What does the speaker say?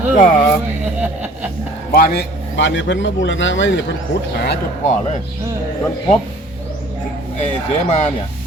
ก็ บ้านนี้เพิ่นมาบูรณะไว้นี่เพิ่นขุดหาจนพอเลย จนพบ เสมาเนี่ย